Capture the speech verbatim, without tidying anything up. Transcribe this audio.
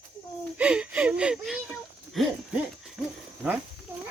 นี่นี่นี่เห็นไหม